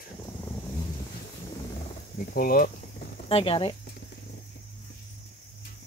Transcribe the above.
You pull up. I got it.